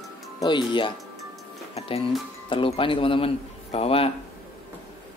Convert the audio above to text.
Oh iya, ada yang terlupa nih teman-teman, bahwa